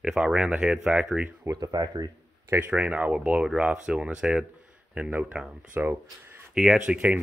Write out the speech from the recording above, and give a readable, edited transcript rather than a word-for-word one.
If I ran the head factory with the factory case drain, I would blow a drive seal in this head in no time. So he actually came